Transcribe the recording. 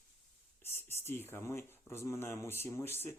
Стійка. Ми розминаємо усі мишці.